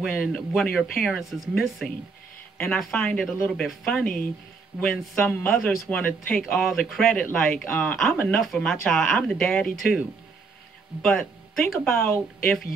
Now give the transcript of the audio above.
When one of your parents is missing. And I find it a little bit funny when some mothers want to take all the credit, like, I'm enough for my child, I'm the daddy too. But think about if